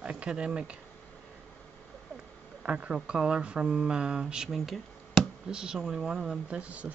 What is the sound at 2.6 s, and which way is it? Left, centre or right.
Speech, centre.